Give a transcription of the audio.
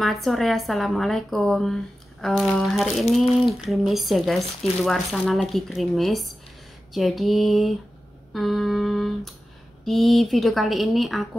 Selamat sore, assalamualaikum. Hari ini gerimis ya guys, di luar sana lagi gerimis. Jadi di video kali ini aku